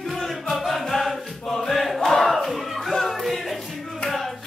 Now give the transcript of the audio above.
친구는 빡빡 난 슈퍼맨. 친구.